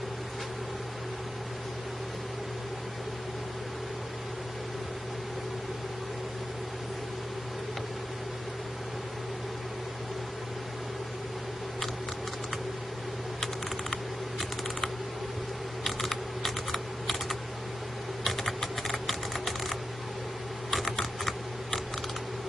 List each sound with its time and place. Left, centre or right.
15.8 s typing: centre
20.7 s typing: centre